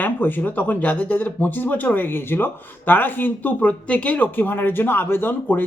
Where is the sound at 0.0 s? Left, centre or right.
Left.